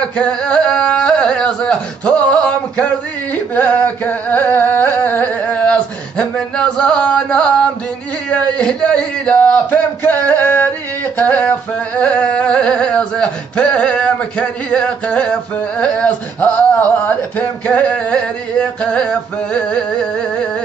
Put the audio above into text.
بێکەس، تۆم کردی بێکەس، من نەزانام دنیای لەیلا پێم کەری قەفەز، پێم کەری قەفەز، هاوار پێم کەری قەفەز.